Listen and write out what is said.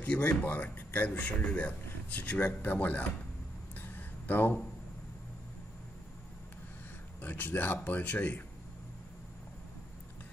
Aqui e vai embora, cai no chão direto, se tiver com o pé molhado. Então, antiderrapante aí.